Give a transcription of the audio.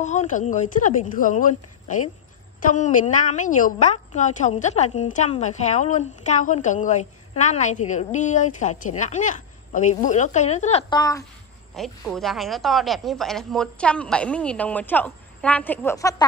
Hơn cả người, rất là bình thường luôn. Đấy, trong miền Nam ấy nhiều bác trồng rất là chăm và khéo luôn, cao hơn cả người. Lan này thì được đi cả triển lãm đấy ạ, bởi vì bụi nó cây nó rất là to. Đấy, củ già hành nó to đẹp như vậy này, 170.000 đồng một chậu. Lan thịnh vượng phát tài.